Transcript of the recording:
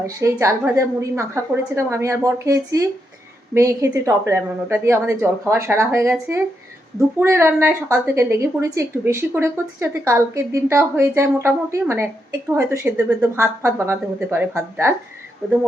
সেই চাল ভাজা মুড়ি মাখা করেছিলাম, আমি আর বর খেয়েছি, মেয়ে খেয়েছে টপ লেমন, ওটা দিয়ে আমাদের জল খাওয়া সারা হয়ে গেছে। দুপুরে রান্নায় সকাল থেকে লেগে পড়েছি, একটু বেশি করে করছি যাতে কালকের দিনটাও হয়ে যায় মোটামুটি, মানে একটু হয়তো সেদ্ধ বেদ্ধ ভাত ফাত বানাতে হতে পারে, ভাত ডাল। কিন্তু।